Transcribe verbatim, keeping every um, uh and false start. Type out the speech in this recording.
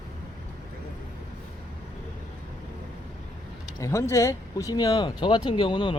네, 현재 보시면 저 같은 경우는.